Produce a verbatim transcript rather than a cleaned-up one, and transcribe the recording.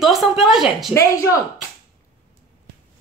Torçam pela gente. Beijo!